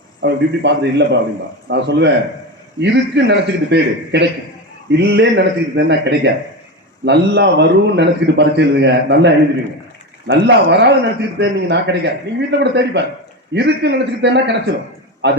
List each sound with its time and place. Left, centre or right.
0.2 s a man's voice: right